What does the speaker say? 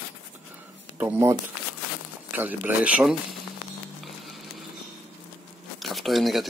Το mode calibration, αυτό είναι για.